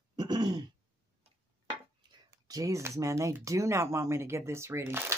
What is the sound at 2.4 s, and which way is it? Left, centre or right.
Speech, right.